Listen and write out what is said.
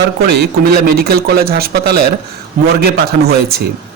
করে Comilla medical college হাসপাতালের মর্গে পাঠানো হয়েছে।